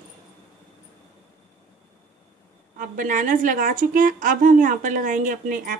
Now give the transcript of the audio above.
अब बनानास लगा चुके हैं। अब हम यहाँ पर लगाएंगे अपने।